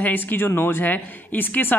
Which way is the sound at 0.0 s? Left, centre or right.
Left.